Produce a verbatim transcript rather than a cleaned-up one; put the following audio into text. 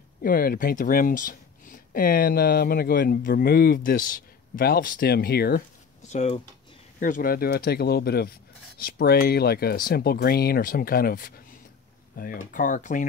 Go ahead and paint the rims, and uh, I'm gonna go ahead and remove this valve stem here. So here's what I do. I take a little bit of spray, like a Simple Green or some kind of uh, you know, car cleaner.